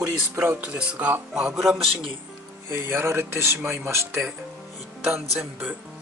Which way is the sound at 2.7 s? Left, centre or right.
Right.